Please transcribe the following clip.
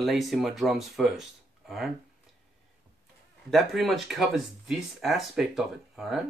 Lace in my drums first, alright? That pretty much covers this aspect of it, alright?